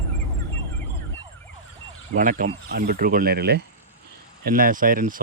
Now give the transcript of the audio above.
வணக்கம் அன்பு ட்ரூகோல் நேயர்களே. என்ன சைரன்?